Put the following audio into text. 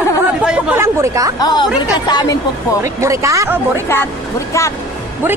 Pukpok lang burikak? Oo, burikat sa amin, pukpok. Burikat? Oh, burikat. Burikat.